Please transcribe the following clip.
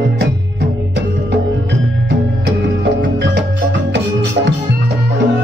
(no speech)